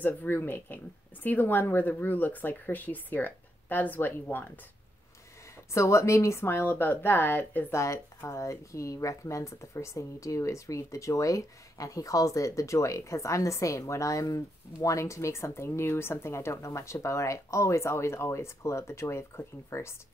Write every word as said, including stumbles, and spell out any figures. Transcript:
Of roux making. See the one where the roux looks like Hershey's syrup. That is what you want. So what made me smile about that is that uh, he recommends that the first thing you do is read The Joy, and he calls it The Joy, because I'm the same. When I'm wanting to make something new, something I don't know much about, I always, always, always pull out The Joy of Cooking first.